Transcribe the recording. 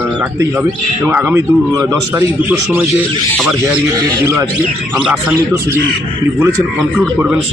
রাখতেই হবে। এবং আগামী 10 তারিখ 2টোর সময় যে আবার হিয়ারিংয়ের ডেট দিল আজকে, আমরা আশান্বিত সেদিন উনি বলেছেন কনক্লুড করবেন।